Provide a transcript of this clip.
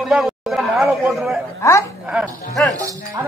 ரூபாய் மாலை போட்டுருவேன்.